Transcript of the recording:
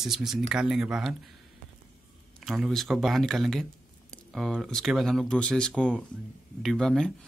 इसमें से निकाल लेंगे बाहर। हम लोग इसको बाहर निकालेंगे और उसके बाद हम लोग दूसरे इसको डिब्बा में।